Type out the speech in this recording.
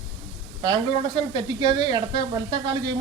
Angle rotation തെറ്റിക്കാതെ ഇടത്തെ വലത്തെ കാല് ചെയ്യുമ്പോൾ.